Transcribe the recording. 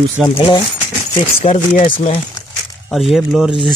दूसरा मैंने फिक्स कर दिया इसमें। और ये ब्लोअर।